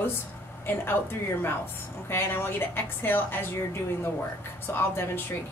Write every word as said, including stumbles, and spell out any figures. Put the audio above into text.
And out through your mouth, okay? And I want you to exhale as you're doing the work. So I'll demonstrate.